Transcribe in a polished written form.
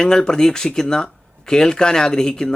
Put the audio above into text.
ജനങ്ങൾ പ്രതീക്ഷിക്കുന്ന, കേൾക്കാൻ ആഗ്രഹിക്കുന്ന.